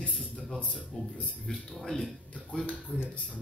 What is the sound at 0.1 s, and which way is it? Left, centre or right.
Music, centre.